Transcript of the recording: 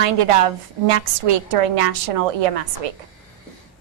Reminded of next week during National EMS Week.